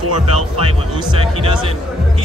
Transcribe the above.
Four belt fight with Usyk. He doesn't. He